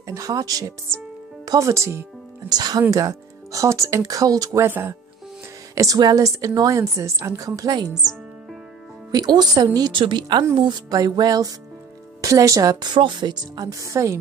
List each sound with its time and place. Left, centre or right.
0.0 s a woman's voice: right
2.5 s speech: right
2.9 s a woman's voice: right
4.6 s speech: right
5.8 s a woman's voice: right
9.1 s speech: right
9.8 s a woman's voice: right
10.9 s a woman's voice: right
12.8 s a woman's voice: right